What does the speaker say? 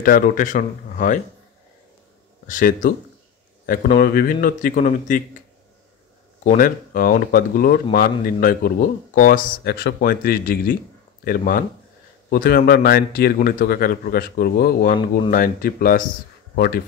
এটা রোটেশন হয় সেহেতু। এখন আমরা বিভিন্ন ত্রিকোণমিতিক কোণের অনুপাতগুলোর মান নির্ণয় করব। cos 135 degree এর মান প্রথমে আমরা 90 এর গুণিতক আকারে প্রকাশ করব। 1 গুণ 90 প্লাস 45।